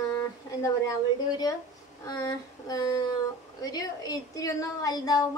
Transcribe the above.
എന്താ പറയുക, അവളുടെ ഒരു ഇത്തിരി ഒന്ന് വലുതാവുമ്പോൾ.